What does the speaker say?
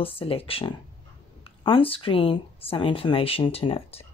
Selection. On screen, some information to note.